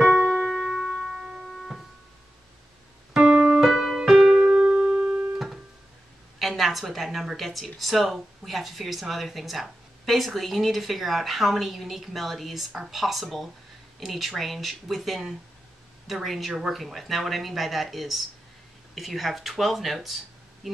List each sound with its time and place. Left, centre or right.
0.0 s piano: centre
1.1 s a sound: centre
3.2 s piano: centre
3.6 s keyboard: centre
6.4 s speech: centre